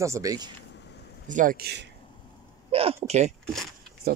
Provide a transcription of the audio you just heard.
Not so big. It's like, yeah, okay. It's not.